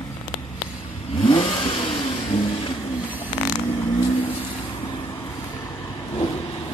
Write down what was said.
(no speech)